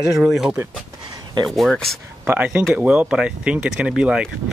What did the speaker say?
I just really hope it works, but I think it will. But I think it's gonna be like